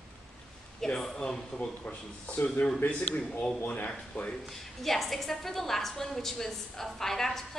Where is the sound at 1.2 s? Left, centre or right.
Left.